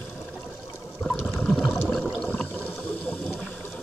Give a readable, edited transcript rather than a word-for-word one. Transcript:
(no speech)